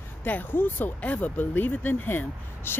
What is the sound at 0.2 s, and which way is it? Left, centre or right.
Speech, left.